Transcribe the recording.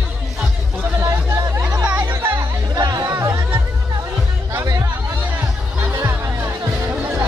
Ano ba? Ano ba?